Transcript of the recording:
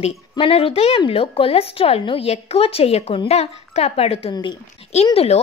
మన హృదయంలో కొలెస్ట్రాల్ను ఎక్కువ చేయకుండా కాపాడుతుంది. ఇందులో.